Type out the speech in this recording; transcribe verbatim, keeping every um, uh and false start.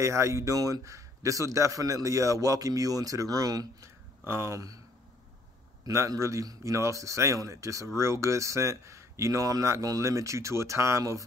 Hey, how you doing? This will definitely uh, welcome you into the room. Um, nothing really, you know, else to say on it. Just a real good scent. You know, I'm not gonna limit you to a time of